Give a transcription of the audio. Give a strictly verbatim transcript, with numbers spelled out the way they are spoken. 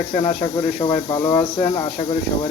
আশা করি সবাই ভালো আছেন। আশা করি সবাই।